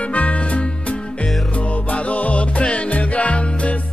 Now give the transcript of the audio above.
He robado trenes grandes.